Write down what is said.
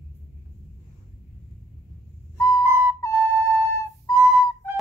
(no speech)